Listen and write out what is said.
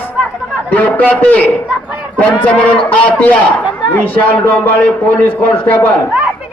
देवकाते पंच म्हणून आत या. Vishal Dombale, police constable.